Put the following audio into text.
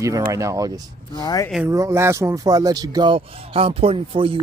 Even right now, August. All right, and last one before I let you go. How important for you